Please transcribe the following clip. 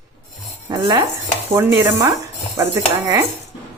நல்லா பொன்னிறமாக வறுத்துக்கலாங்க.